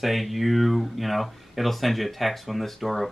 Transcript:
Say you know, it'll send you a text when this door